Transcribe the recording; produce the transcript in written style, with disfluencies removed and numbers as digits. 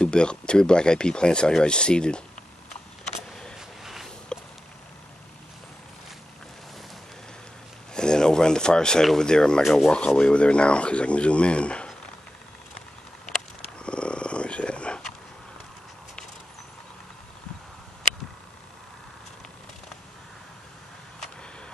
Three black eyed pea plants out here I seeded. And then over on the far side over there, I'm not going to walk all the way over there now because I can zoom in. Where's that?